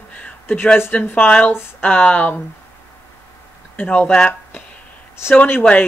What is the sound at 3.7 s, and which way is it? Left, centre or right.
Speech, left.